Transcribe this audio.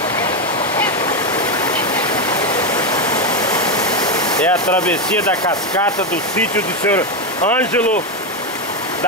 É a travessia da cascata do sítio do senhor Ângelo.